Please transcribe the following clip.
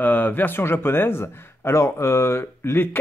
Version japonaise. Alors, les